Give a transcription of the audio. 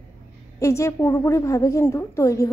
এই যে পুরোপুরিভাবে কিন্তু তৈরি।